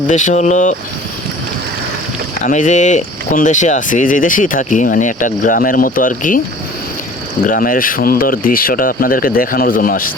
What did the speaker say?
উদ্দেশ্য হলো, আমি যে কোন দেশে আছি, যে দেশেই থাকি, মানে একটা গ্রামের মতো আর কি, গ্রামের সুন্দর দৃশ্যটা আপনাদেরকে দেখানোর জন্য।